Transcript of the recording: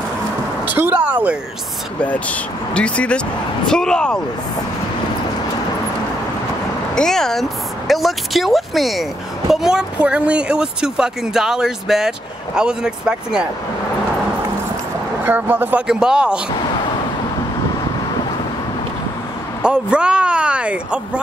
$2, bitch. Do you see this? $2. And it looks cute with me. But more importantly, it was 2 fucking dollars, bitch. I wasn't expecting it. Curve motherfucking ball. All right, all right.